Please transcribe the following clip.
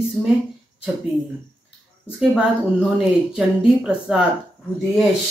में छपी। उसके बाद उन्होंने चंडी प्रसाद हृदयेश।